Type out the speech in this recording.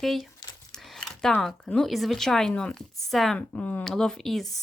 Так, ну і, звичайно, це Love Is.